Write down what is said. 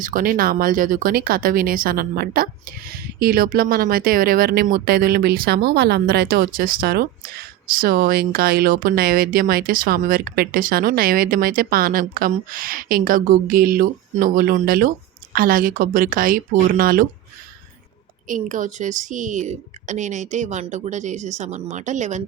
చేసుకొని నామాలు చదువుకొని కథ వినేసాను అనమాట. ఈ లోపల మనమైతే ఎవరెవరిని ముత్తైదుల్ని పిలిచామో వాళ్ళందరూ అయితే వచ్చేస్తారు. సో ఇంకా ఈ లోపు నైవేద్యం అయితే స్వామివారికి పెట్టేశాను. నైవేద్యం అయితే పానకం, ఇంకా గుగ్గిళ్ళు, నువ్వులుండలు, అలాగే కొబ్బరికాయ, పూర్ణాలు. ఇంకా వచ్చేసి నేనైతే వంట కూడా చేసేసామన్నమాట. 11.